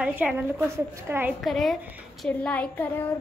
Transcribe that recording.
हमारे चैनल को सब्सक्राइब करें, लाइक करें और।